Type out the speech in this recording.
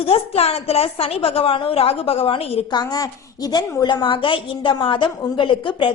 சுகஸ்தானத்துல சனி பகவானும் ராகு பகவானும் இருக்காங்க. இதன் மூலமாக இந்த மாதம் உங்களுக்கு